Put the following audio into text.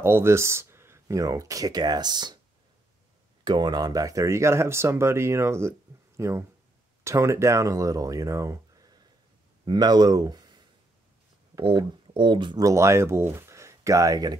All this, you know, kick-ass going on back there. You got to have somebody, you know, that, you know, tone it down a little, you know, mellow, old reliable guy gonna